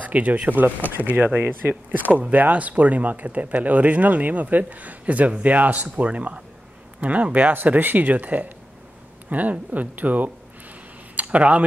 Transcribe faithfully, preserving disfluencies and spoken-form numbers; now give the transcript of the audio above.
की जो शुक्ल पक्ष की जाता है, इसको व्यास पूर्णिमा कहते हैं। पहले original name of it is a Vyas Purnima, है ना। व्यास ऋषि जो थे, है, जो राम।